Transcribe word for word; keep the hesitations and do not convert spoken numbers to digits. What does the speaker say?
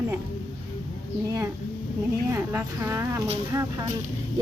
เนี่ย เนี่ย เนี่ย ราคาหมื่นห้าพัน